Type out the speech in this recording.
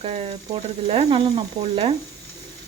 போடுறதில்ல, அதனால நான் போடல.